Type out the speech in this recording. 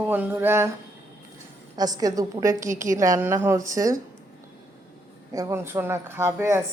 বন্ধুরা, আজকে দুপুরে কি কি রান্না হচ্ছে, এখন সোনা খাবে।